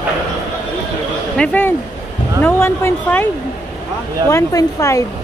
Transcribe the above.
My friend, no 1.5? 1.5.